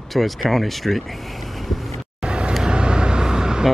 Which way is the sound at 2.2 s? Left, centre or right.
Right.